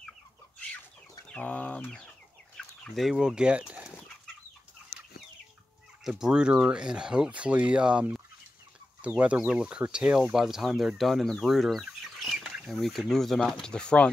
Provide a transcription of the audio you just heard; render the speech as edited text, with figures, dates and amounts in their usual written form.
They will get the brooder, and hopefully the weather will have curtailed by the time they're done in the brooder, and we can move them out to the front.